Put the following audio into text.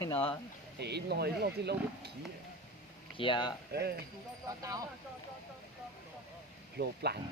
No. Khiav.